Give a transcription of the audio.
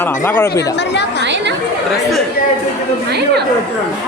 ആണോ? എന്നാ കുഴപ്പമില്ല.